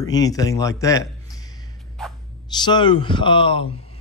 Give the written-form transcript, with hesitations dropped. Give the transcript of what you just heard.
Anything like that. So